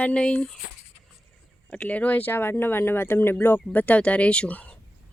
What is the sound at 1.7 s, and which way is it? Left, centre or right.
Speech, left.